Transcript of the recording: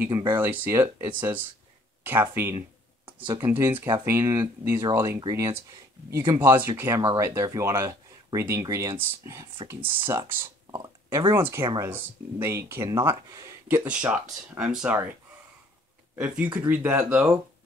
You can barely see it. It says caffeine. So it contains caffeine. These are all the ingredients. You can pause your camera right there if you want to read the ingredients. It freaking sucks. Everyone's cameras, they cannot get the shot. I'm sorry. If you could read that, though,